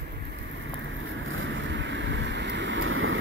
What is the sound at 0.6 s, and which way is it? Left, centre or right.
Boat, right.